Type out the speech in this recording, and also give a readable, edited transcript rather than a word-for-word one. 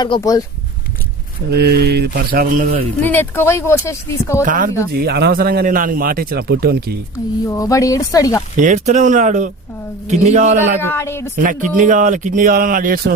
పోదు. ఇది పరిశాలం ఉన్నది అది. నేను ఎత్తుకోపోయి కోసేసి తీసుకోపోతా. కాదు బుజ్జి, అనవసరంగా నేను ఆయనకి మాట ఇచ్చిన పుట్టోనికి. అయ్యో, వాడు ఏడుస్తాడు ఇక. ఏడుస్తూనే ఉన్నాడు. కిడ్నీ కావాలా నాకు, నాకు కిడ్నీ కావాలి, కిడ్నీ కావాలని నాడు ఏడుస్తున్నాడు.